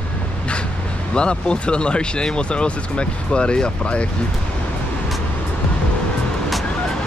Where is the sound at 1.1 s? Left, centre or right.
Centre.